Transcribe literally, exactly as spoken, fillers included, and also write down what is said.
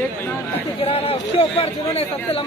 गिरा रहा है उसके ऊपर जिन्होंने सबसे लंबा।